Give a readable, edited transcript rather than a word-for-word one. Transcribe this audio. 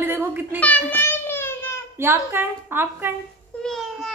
देखो कितनी, ये आपका है, आपका है।